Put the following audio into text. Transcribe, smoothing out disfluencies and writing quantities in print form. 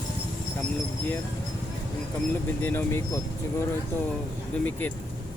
Kamloob gear. Yung kamloob hindi na umikot. Siguro ito dumikit.